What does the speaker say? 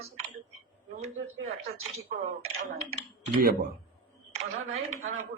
Immediately একটা চিঠি পাঠায়। জি আপা। পাঠায় নাই থানা।